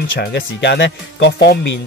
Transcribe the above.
場嘅時間呢，各方面。